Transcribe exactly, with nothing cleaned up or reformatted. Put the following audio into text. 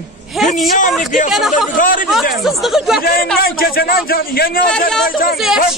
Dünya miqyasında vüqarı bizəm. Ürəyimdən keçən ancaq yeni Azərbaycan.